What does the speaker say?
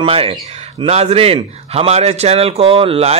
फरमाएं। नाजरीन, हमारे चैनल को लाइक।